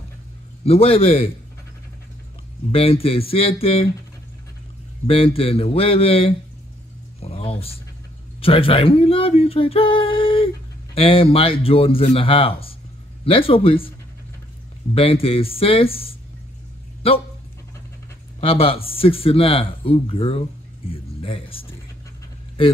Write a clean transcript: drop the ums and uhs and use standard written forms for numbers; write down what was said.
Nueve, 27, 29. What else? Trey Trey, we love you, Trey Trey. And Mike Jordan's in the house. Next one, please. 26. Nope. How about 69? Ooh, girl, you're nasty.